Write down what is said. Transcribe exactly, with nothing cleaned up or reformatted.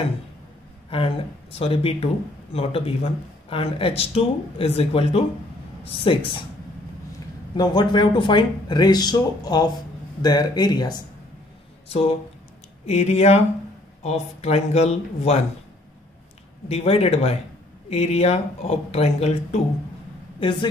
And sorry, B two, not a B one, and H two is equal to six. Now what we have to find? Ratio of their areas. So area of triangle one divided by area of triangle two is